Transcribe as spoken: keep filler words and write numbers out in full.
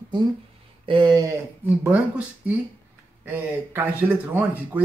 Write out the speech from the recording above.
em, é, em bancos e é, caixas eletrônicas e coisas.